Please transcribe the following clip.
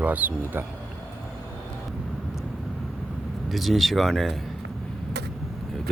왔습니다. 늦은 시간에.